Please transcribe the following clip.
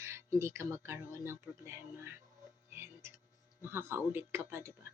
Hindi ka magkaroon ng problema. And makakaulit ka pa, diba?